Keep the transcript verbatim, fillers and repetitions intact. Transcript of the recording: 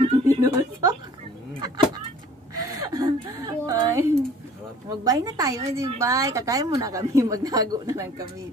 Tinusok. Mm. Ay. Mag-bye na tayo. Bye. Kakain muna kami. Magtago na lang kami.